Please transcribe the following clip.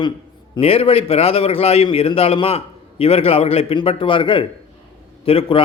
நேர்வழி பெறாதவர்களாயும் இருந்தாலுமா இவர்கள் அவர்களை பின்பற்றுவார்கள்? திருக்குர்ஆன்.